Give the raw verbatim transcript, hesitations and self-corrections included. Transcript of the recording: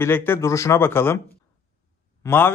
Bilekte duruşuna bakalım. Mavi.